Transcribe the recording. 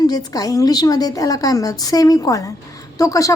म्हणजेच काय, इंग्लिशमध्ये त्याला काय म्हणतात? Semi colon. तो कशा